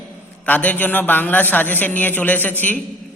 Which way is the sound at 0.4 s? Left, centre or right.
Left.